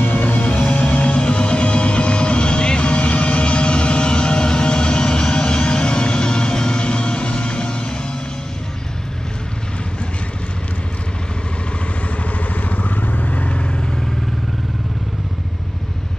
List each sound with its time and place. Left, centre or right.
0.0 s music: left
12.6 s vehicle: left